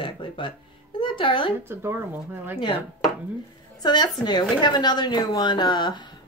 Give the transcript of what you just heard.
Exactly, but isn't that darling? That's adorable. I like that. Mm-hmm. So that's new. We have another new one.